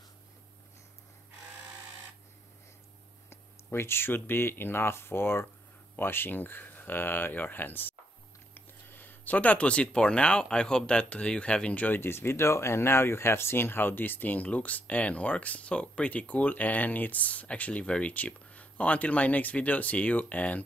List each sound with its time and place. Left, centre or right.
3.3 s speech: left
12.0 s speech: left